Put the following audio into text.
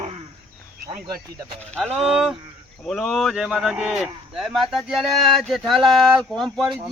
આમ ઘટી દબાવે. હાલો. બોલો, જય માતાજી. જય માતાજી. અલે જેઠાલાલ, કોમ પડી.